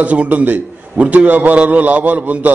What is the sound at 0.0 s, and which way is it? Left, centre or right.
A man's voice, right.